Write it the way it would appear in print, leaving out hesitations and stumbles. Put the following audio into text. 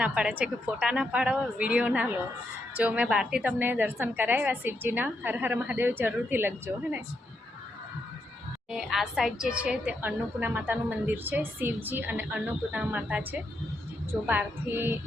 ના પાડે છે કે ફોટા ના પાડો, વિડીયો ના લો. જો મેં બહારથી તમને દર્શન કરાવ્યા શિવજીના. હર હર મહાદેવ જરૂરથી લખજો, હે ને. આ સાઈડ જે છે તે અન્નપૂર્ણા માતાનું મંદિર છે. શિવજી અને અન્નપૂર્ણા માતા છે. જો બહારથી.